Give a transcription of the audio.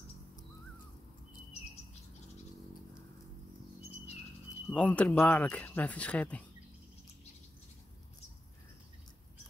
Wonderbaarlik bij verschepping.